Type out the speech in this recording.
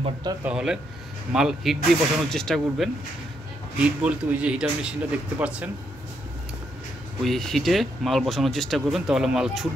নাম্বারটা, তাহলে মাল হিট দিয়ে বসানোর চেষ্টা করবেন। হিট বলতে ওই যে হিটার মেশিনটা দেখতে পাচ্ছেন, ওই হিটে মাল বসানোর চেষ্টা করবেন, তাহলে মাল ছুটবে।